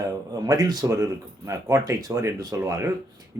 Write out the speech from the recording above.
மதில் சுவர் இருக்கும், கோட்டை சுவர் என்று சொல்வார்கள்.